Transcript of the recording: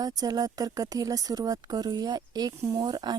चला तर कथेला सुरुवात करूया. एक मोर.